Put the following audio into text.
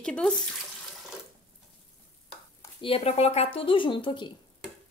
Líquidos. E é pra colocar tudo junto aqui.